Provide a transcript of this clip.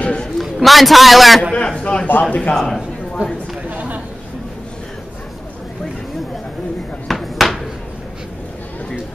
Come on, Tyler. Bob DeConnor.